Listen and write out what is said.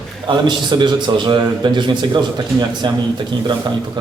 Ale myślisz sobie, że co, że będziesz więcej grał, że takimi akcjami i takimi bramkami pokażesz